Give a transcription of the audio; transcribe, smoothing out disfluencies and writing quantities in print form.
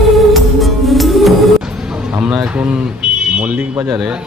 আমরা এখন মল্লিক বাজারে।